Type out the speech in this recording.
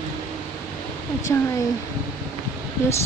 Ua tsaug.